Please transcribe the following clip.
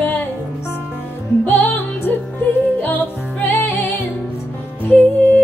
Born to be your friend. He.